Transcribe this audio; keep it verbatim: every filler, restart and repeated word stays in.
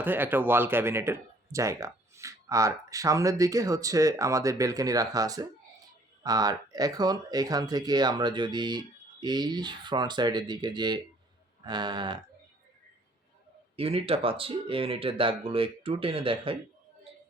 একটা ওয়াল ক্যাবিনেটের জায়গা। আর সামনের দিকে হচ্ছে আমাদের বেলকনি রাখা আছে। আর এখন এখান থেকে আমরা যদি এই ফ্রন্ট সাইডের দিকে যে ইউনিটটা পাচ্ছি, এই ইউনিটের দাগগুলো একটু টেনে দেখাই।